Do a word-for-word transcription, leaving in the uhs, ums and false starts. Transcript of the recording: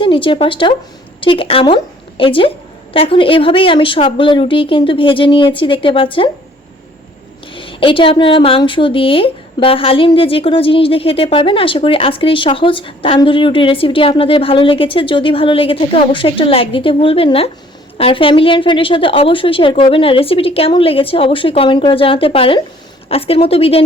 নিচের পাশটাও ঠিক এমন। এই যে, তো এখন এভাবেই আমি সবগুলো রুটি কিন্তু ভেজে নিয়েছি, দেখতে পাচ্ছেন। এটা আপনারা মাংস দিয়ে বা হালিম দিয়ে যে কোনো জিনিস দিয়ে খেতে পারবেন। আশা করি আজকের এই সহজ তান্দুরি রুটির রেসিপিটি আপনাদের ভালো লেগেছে। যদি ভালো লেগে থাকে অবশ্যই একটা লাইক দিতে ভুলবেন না, আর ফ্যামিলি অ্যান্ড ফ্রেন্ডের সাথে অবশ্যই শেয়ার করবেন। আর রেসিপিটি কেমন লেগেছে অবশ্যই কমেন্ট করে জানাতে পারেন। আজকের মতো বিদায়।